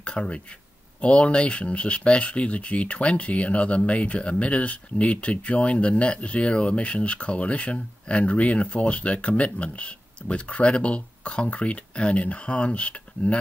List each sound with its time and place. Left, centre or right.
0.0 s speech: left